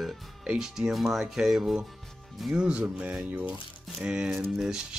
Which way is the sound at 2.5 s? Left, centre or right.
Right.